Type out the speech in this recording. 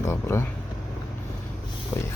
Добре. Поїхали.